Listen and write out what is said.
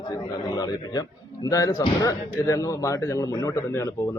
നിങ്ങളെ അറിയിപ്പിക്കാം. എന്തായാലും സമര രംഗവുമായിട്ട് ഞങ്ങൾ മുന്നോട്ട് തന്നെയാണ് പോകുന്നത്.